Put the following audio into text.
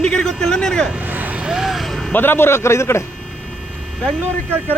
ಗೊತ್ತಿಲ್ಲ ನಿನಗೆ? ಭದ್ರಾಪುರ ಇದ್ರ ಕಡೆ. ಬೆಂಗಳೂರಿಗೆ.